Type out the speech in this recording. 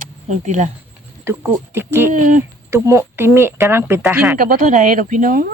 มึงติล่ะ ตุกุติกิ ตุมุติมิกำลังเป็นตาหัก กินกับบ่เท่าใดดอกพี่น้อง